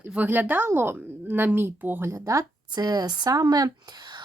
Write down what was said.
Виглядало, на мій погляд, да, це саме.